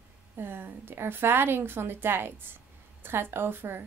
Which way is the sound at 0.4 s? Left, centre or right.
Right.